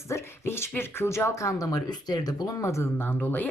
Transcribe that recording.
Ve hiçbir kılcal kan damarı üst deride bulunmadığından dolayı.